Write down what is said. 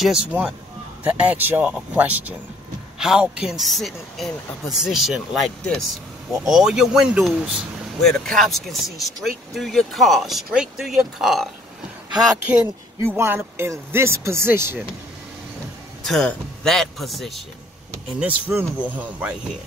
Just want to ask y'all a question. How can sitting in a position like this, with all your windows where the cops can see straight through your car, how can you wind up in this position to that position in this funeral home right here?